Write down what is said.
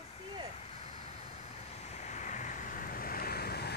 See it.